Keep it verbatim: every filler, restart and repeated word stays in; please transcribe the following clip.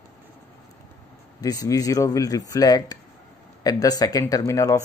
This V zero will reflect at the second terminal of.